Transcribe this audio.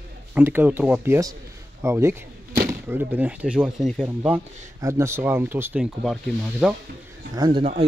عندك هادو 3 pièces هاوليك علب نحتاجوها ثاني في رمضان. عندنا الصغار متوسطين كبار كيما هكذا. عندنا.